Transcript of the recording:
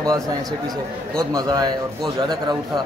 से आए सिटी से, बहुत मज़ा आया और बहुत ज़्यादा क्राउड था।